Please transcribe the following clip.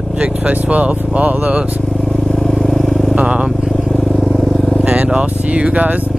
Jake's Place 12, all those. And I'll see you guys.